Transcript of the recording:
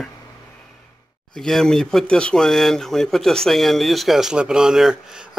Again, when you put this one in, when you put this thing in, you just got to slip it on there.